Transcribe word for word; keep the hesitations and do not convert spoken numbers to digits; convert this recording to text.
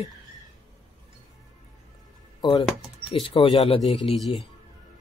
और इसका उजाला देख लीजिए।